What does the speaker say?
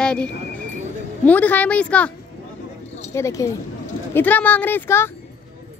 जी। मुंह दिखाएं भाई इसका, ये देखिए, इतना मांग रहे इसका।